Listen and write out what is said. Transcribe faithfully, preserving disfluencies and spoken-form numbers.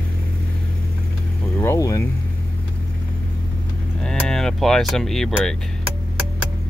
We're rolling. And apply some e-brake.